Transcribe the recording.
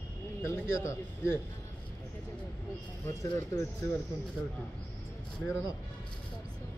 कल नहीं किया था ये? മറിച്ചിലെടുത്ത് വെച്ച് welcome ചവിട്ടി. ക്ലിയർ ആണോ?